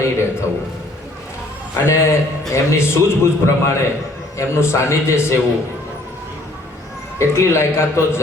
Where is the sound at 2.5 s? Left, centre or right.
Left.